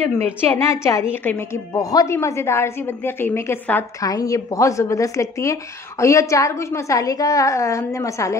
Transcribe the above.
मिर्चें है ना अचारी कीमे की, बहुत ही मज़ेदार सी बनती है, कीमे के साथ खाएं ये बहुत ज़बरदस्त लगती है। और ये अचार गोश्त मसाले का हमने मसाला।